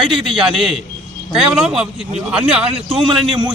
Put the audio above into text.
బయటికి తీయాలి. కేవలం అన్ని తూములన్నీ మూసి.